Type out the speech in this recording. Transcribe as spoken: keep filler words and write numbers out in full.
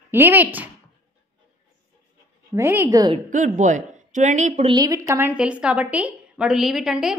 Leave it. Very good, good boy. చూడండి, ఇప్పుడు leave it command తెలుసు కాబట్టి వాడు లీవ్ it అంటే.